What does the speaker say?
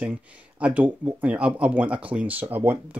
I don't, you know, I want a clean, I want the